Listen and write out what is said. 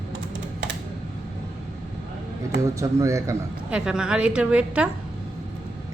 এটা হচ্ছে আপনার 1 আনা। 1 আনা। আর এটার ওয়েটটা?